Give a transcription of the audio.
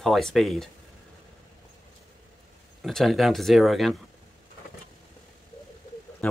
High speed. I'm going to turn it down to 0 again. Now